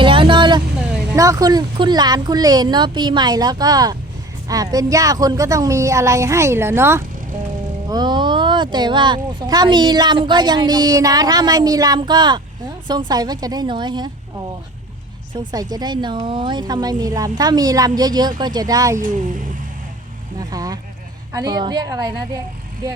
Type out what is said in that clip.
แล้วเนาะ เลยนะ เนาะคุณหลานคุณเหลนเนาะปีใหม่แล้วก็เป็นย่าคนก็ต้องมีอะไรให้เหรอเนาะ โอ้ แต่ว่า โอ้สงสัย ถ้ามีลำก็ยังดีนะ ถ้าไม่มีลำก็สงสัยว่าจะได้น้อยฮะ อ๋อ สงสัยจะได้น้อย ถ้าไม่มีลำถ้ามีลำเยอะๆก็จะได้อยู่นะคะ อันนี้เรียกอะไรนะเรียก